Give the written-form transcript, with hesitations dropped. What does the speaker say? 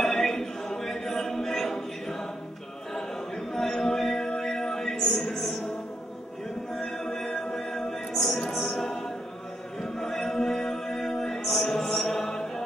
We're gonna make it. You're my oasis. You're my oasis. You're my oasis.